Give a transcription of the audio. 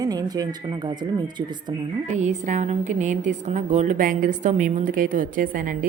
నేను చేయించుకున్న గాజులు మీకు చూపిస్తున్నాను. ఈ శ్రావణంకి నేను తీసుకున్న గోల్డ్ బ్యాంగిల్స్తో మీ ముందుకైతే వచ్చేసానండి.